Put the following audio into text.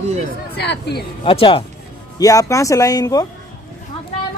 से आती है। अच्छा, ये आप कहाँ से लाए इनको?